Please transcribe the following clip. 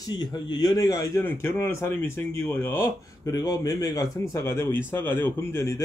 연애가 이제는 결혼할 사람이 생기고요. 그리고 매매가 성사가 되고 이사가 되고 금전이.